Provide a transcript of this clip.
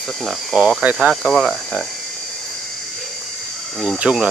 Rất là khó khai thác các bác ạ. Đấy. Nhìn chung là.